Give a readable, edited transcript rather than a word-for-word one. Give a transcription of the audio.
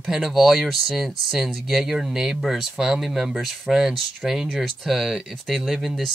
Repent of all your sins. Get your neighbors, family members, friends, strangers to, if they live in this